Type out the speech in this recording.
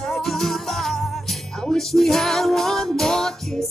Goodbye. I wish we had one more kiss.